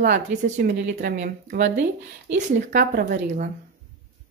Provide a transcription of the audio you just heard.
30 мл воды и слегка проварила.